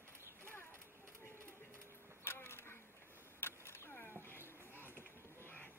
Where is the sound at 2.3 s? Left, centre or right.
Left.